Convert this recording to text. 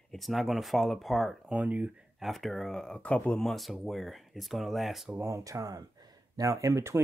It's not going to fall apart on you after a couple of months of wear. It's going to last a long time. Now, in between